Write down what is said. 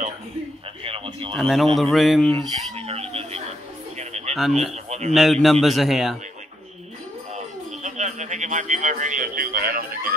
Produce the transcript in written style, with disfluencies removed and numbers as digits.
And then all the rooms and node numbers are here. Sometimes I think it might be my radio too, but I don't think it